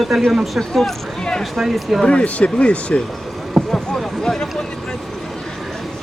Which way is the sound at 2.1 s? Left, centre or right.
Left.